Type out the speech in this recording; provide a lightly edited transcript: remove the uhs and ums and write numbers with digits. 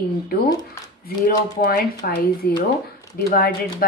Into 0.50 divided by.